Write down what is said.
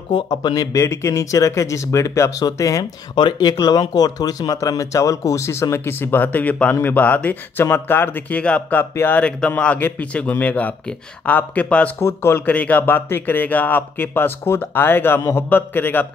को अपने बेड के नीचे रखें जिस बेड पे आप सोते हैं, और एक लवंग को और थोड़ी सी मात्रा में चावल को उसी समय किसी बहते हुए पानी में बहा दे। चमत्कार देखिएगा, आपका प्यार एकदम आगे पीछे घूमेगा, आपके पास खुद कॉल करेगा, बातें करेगा, आपके पास खुद आएगा, मोहब्बत करेगा।